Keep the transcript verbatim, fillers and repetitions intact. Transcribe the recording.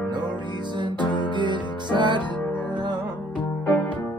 No reason to get excited now.